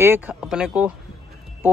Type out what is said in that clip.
एक अपने को।